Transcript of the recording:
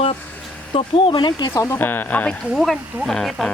ตัวผู้มันนั่นเกสรตัวผู้เอาไปถูกันถูกับเกสร